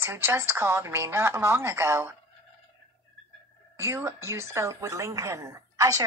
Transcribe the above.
Who just called me not long ago. You spoke with Lincoln. I sure.